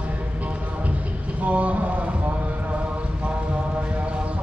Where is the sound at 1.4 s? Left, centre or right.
Right.